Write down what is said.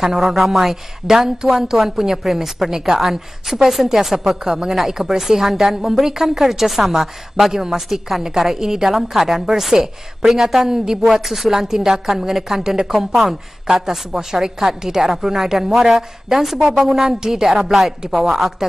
Orang ramai dan tuan-tuan punya premis perniagaan supaya sentiasa peka mengenai kebersihan dan memberikan kerjasama bagi memastikan negara ini dalam keadaan bersih. Peringatan dibuat susulan tindakan mengenakan denda kompaun ke atas sebuah syarikat di daerah Brunei dan Muara dan sebuah bangunan di daerah Belait di bawah Akta.